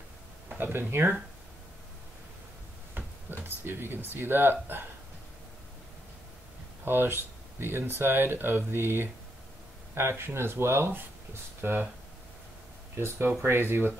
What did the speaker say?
Up in here. Let's see if you can see that. Polish the inside of the action as well. Just go crazy with